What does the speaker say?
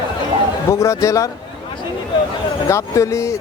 বগুড়া জেলার গাবতলী।